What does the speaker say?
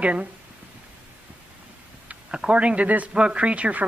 According to this book, Creature from